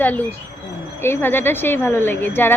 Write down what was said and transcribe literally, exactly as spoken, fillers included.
আলু, এই ভাজাটা সেই ভালো লাগে যারা।